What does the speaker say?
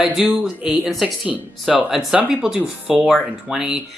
I do 8 and 16. So, and some people do 4 and 20.